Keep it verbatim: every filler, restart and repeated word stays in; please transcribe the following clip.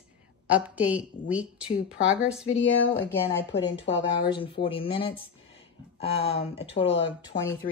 Update week two progress video. Again, I put in twelve hours and forty minutes, um, a total of twenty-three.